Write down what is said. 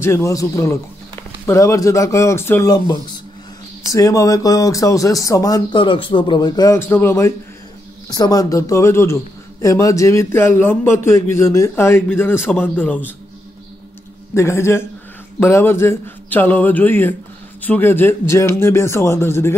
છે એનું આ સૂત્ર લખો, બરાબર છે? તો આ કયો અક્ષ છે? લંબ અક્ષ. સેમ હવે કયો અક્ષ આવશે? સમાંતર અક્ષનો પ્રમેય. કયા અક્ષનો પ્રમેય? સમાંતર. તો હવે જોજો, એમાં જેવી રીતે આ લંબ હતું એકબીજાને, આ એકબીજાને સમાંતર આવશે. દેખાય છે? બરાબર છે. ચાલો હવે જોઈએ શું કે છે. ઝેડને બે સમાંતર છે, દેખાય?